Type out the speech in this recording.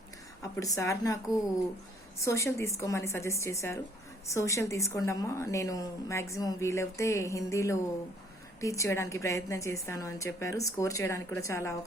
అప్పుడు సార్ నాకు సోషల్ తీసుకోమని సజెస్ట్ చేశారు. సోషల్ తీసుకోండమ్మా, నేను మ్యాక్సిమం వీలైతే హిందీలో టీచ్ చేయడానికి ప్రయత్నం చేస్తాను అని చెప్పారు. స్కోర్ చేయడానికి కూడా చాలా.